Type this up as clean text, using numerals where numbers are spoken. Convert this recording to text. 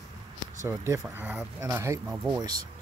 So a different hive, and I hate my voice.